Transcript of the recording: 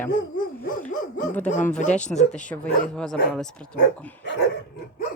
Буде вам вдячна за те, що ви його забрали з притулку.